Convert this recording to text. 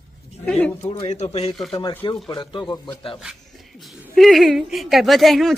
એવું થોડું, એ તો પછી તો તમારે કેવું પડે તો કોક બતાવે. કઈ બધા હું.